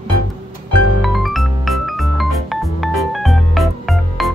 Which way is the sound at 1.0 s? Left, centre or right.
Centre.